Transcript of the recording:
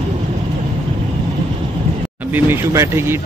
अभी मीशू बैठेगी।